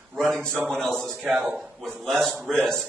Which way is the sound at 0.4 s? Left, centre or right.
Right.